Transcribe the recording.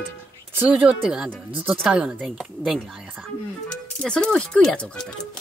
通常っていうか、なんていうの、ずっと使うような電気のあれがさ。で、それを低いやつを買った、ちょっと。